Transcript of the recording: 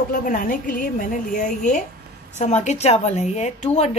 ढोकला बनाने के लिए मैंने लिया है ये समा के चावल है, ये 200।